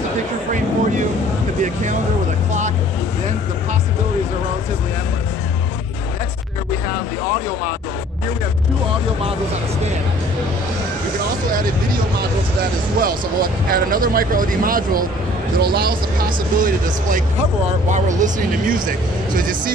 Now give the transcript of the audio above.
A picture frame for you, could be a calendar with a clock. Then the possibilities are relatively endless. Next there we have the audio module. Here we have two audio modules on a stand. You can also add a video module to that as well. So we'll add another microLED module that allows the possibility to display cover art while we're listening to music. So as you see,